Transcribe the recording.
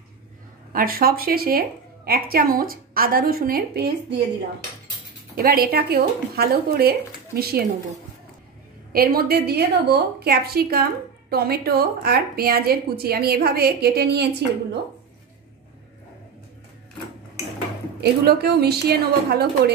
আর সবশেষে 1 চামচ আদা রসুনের পেস্ট দিয়ে দিলাম। এবার এটাকেও ভালো করে মিশিয়ে নেব। এর মধ্যে দিয়ে দেবো ক্যাপসিকাম, টমেটো আর পেঁয়াজের কুচি। আমি এভাবে কেটে নিয়েছি এগুলোকেও মিশিয়ে নেবো ভালো করে।